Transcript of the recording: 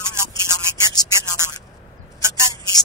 1 km per hour. Total.